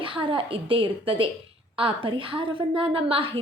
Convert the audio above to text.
ಪರಿಹಾರ ಇದ್ದೇ ಇರುತ್ತದೆ. ಆ ಪರಿಹಾರವನ್ನು ನಮ್ಮ.